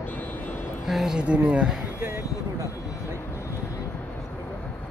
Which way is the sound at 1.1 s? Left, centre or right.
Right.